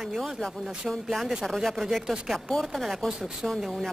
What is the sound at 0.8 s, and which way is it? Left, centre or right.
Speech, right.